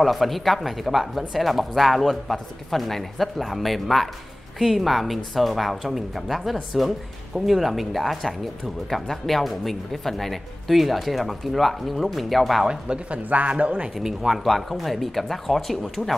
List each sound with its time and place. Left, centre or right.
0.0 s speech: centre
12.6 s speech: right
13.1 s speech: right
13.9 s speech: centre